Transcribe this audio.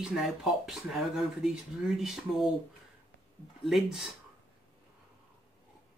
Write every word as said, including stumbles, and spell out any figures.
Now pops now are going for these really small lids.